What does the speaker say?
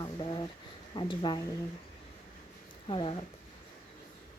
Powder, अजवाईन, हळद.